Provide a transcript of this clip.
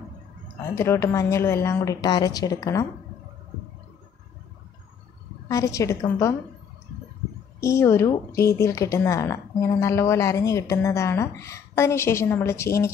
അതിലോട്ട് മഞ്ഞളും എല്ലാം കൂടി ഇട്ട് അരച്ചെടുക്കണം. അരച്ചെടുക്കുമ്പം ഈ ഒരു രീതിയിൽ കിട്ടുന്നതാണ്, ഇങ്ങനെ നല്ലപോലെ അരഞ്ഞ് കിട്ടുന്നതാണ്. അതിനുശേഷം നമ്മൾ ചീനി.